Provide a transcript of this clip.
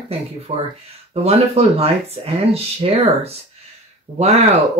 Thank you for the wonderful likes and shares. Wow.